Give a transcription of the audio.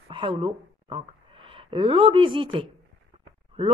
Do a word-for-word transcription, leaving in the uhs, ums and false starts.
حاولوا. Donc l'obésité.